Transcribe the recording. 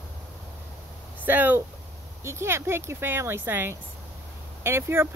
So, you can't pick your family, saints. And if you're a